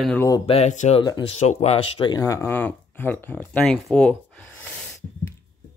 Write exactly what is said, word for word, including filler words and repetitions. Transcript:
In the little bathtub, letting the soak while I straighten her um her, her thing for.